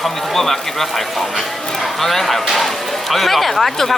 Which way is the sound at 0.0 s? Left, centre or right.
Centre.